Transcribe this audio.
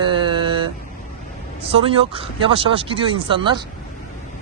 Sorun yok. Yavaş yavaş gidiyor insanlar.